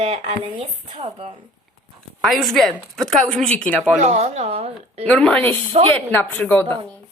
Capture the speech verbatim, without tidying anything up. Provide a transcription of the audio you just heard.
Ale nie z tobą. A już wiem, spotkałyśmy dziki na polu. No, no. y, Normalnie z Bonnie, świetna przygoda. Bonnie.